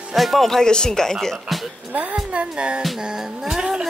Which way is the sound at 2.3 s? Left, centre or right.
Right.